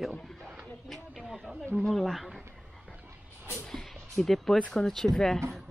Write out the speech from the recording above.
Vamos lá. E depois, quando tiver